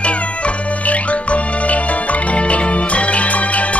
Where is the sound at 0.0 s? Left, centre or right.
Left.